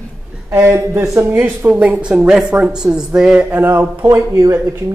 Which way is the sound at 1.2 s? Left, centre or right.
Right.